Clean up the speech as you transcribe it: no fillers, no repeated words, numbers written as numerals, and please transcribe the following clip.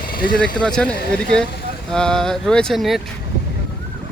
এই যে দেখতে পাচ্ছেন এদিকে রয়েছে নেট।